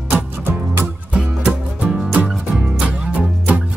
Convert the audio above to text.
(no speech)